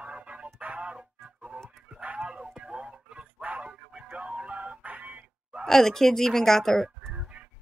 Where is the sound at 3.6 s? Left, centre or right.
Right.